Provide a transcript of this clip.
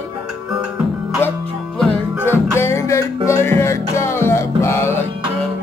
What you play, the game they play, every time I probably.